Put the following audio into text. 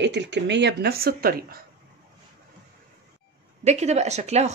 بقية الكمية بنفس الطريقة. ده كده بقى شكلها.